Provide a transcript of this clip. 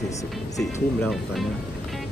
40 4 ทุ่มแล้วตอนนี้